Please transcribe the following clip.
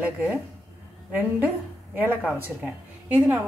மிளகு, 2 ஏலக்காய் வச்சுருக்கேன். இது நான்